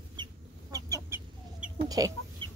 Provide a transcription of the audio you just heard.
Okay.